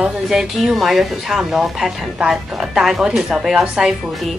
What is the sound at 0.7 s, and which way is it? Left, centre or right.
A woman's voice, centre.